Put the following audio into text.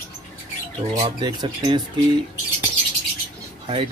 तो आप देख सकते हैं इसकी हाइट।